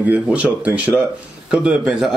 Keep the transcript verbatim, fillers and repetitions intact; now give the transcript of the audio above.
What y'all think? Should I? ¿Qué ustedes piensan?